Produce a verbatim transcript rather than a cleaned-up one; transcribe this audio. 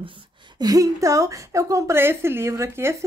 Então, eu comprei esse livro aqui. Esse